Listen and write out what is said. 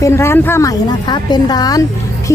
เป็นร้านผ้าไหมนะคะ เป็นร้าน